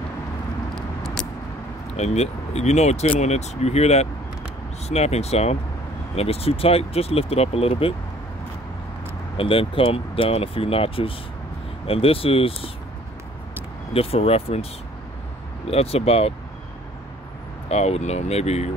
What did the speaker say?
And you know it's in when you hear that snapping sound. And if it's too tight, just lift it up a little bit and then come down a few notches. And this is just for reference. That's about, I would know, maybe